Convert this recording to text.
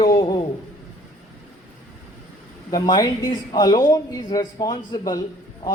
The mind is alone is responsible.